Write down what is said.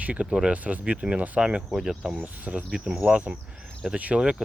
Которые с разбитыми носами ходят, там, с разбитым глазом. Это человек,